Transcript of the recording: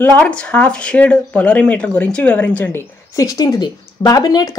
Lawrence half shade polarimeter గురించి వివరించండి. 16th బాబినెట్